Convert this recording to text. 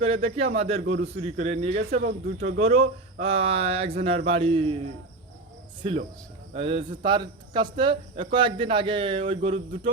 করে দেখি আমাদের গরু চুরি করে নিয়ে গেছে এবং দুটো গরু একজনের বাড়ি ছিল, তার কাছ থেকে কয়েকদিন আগে ওই গরু দুটো।